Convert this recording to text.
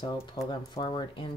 So pull them forward.